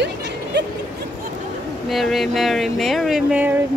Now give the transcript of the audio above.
Merry, Merry, Merry, Merry.